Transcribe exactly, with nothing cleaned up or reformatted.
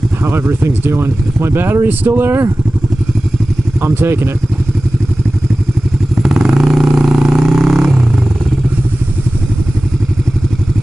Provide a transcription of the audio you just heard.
How everything's doing. If my battery's still there, I'm taking it.